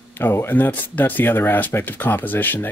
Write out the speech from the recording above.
Oh, and that's the other aspect of composition that